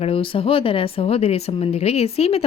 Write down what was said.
ಸಹೋದರ ಸಹೋದರಿ ಸಂಬಂಧಿಗಳಿಗೆ ಸೀಮಿತ.